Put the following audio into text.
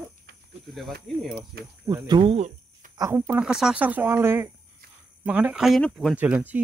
Kudu lewat ini ya, Mas, ya. Kudu, aku pernah kesasar soalnya. Makanya kayaknya bukan jalan sih.